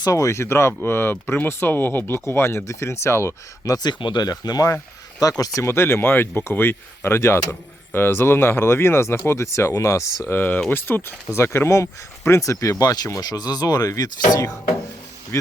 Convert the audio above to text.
Примусового блокування диференціалу на цих моделях немає. Також ці моделі мають боковий радіатор. Заливна горловина знаходиться у нас ось тут, за кермом. В принципі, бачимо, що зазори від всіх.